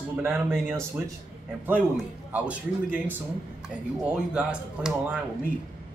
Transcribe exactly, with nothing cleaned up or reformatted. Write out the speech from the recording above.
Super Banana Mania Switch and play with me. I will stream the game soon, and you all you guys can play online with me.